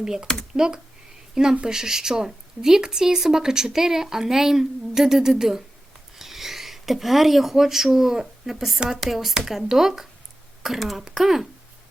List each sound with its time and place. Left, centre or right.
0.0 s speech: centre